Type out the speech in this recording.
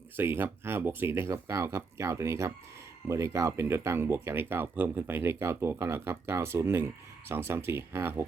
4ครับ5บวก4ได้ครับ9ครับ9ตัวนี้ครับเมื่อได้9เป็นตัวตั้งบวกจากเลข9เพิ่มขึ้นไปเลข9ตัวก็แล้วครับ9 0 1 2 3 4 5 6